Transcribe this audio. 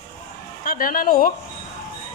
ตัดแล้วนะหนู